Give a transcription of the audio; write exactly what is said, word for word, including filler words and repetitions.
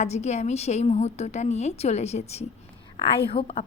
আজকে আমি সেই মুহূর্তটা নিয়েই চলে এসেছি। I hope.